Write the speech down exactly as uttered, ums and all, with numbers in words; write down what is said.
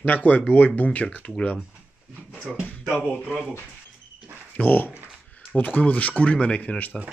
Някой е било и бункер, като гледам. Double trouble. О! От тук има да шкуриме някакви неща.